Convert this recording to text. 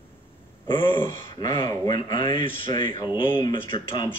Oh, now when I say hello, Mr. Thompson.